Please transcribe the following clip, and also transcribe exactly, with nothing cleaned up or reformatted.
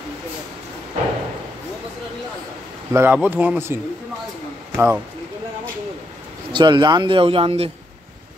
लगाबो धुआं मशीन। आओ चल जान दे, आओ जान दे।